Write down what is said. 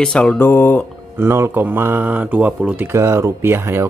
Saldo 0,23 rupiah ya.